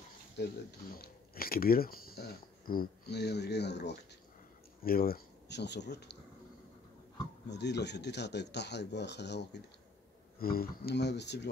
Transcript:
الكبيرة. آه. هي مش جاية دلوقتي. ليه بقى؟ عشان سرته. ما دي لو شديتها هتقطعها يبقى خد هوا كده. إنما هي بتسيب.